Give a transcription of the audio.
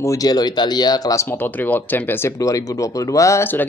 Mugello Italia kelas Moto3 World Championship 2022 sudah.